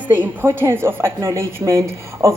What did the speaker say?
The importance of acknowledgement of